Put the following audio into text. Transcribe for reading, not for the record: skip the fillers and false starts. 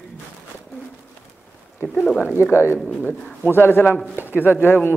कितने लोग आने ये मूसा अलैहिस्सलाम के साथ जो है।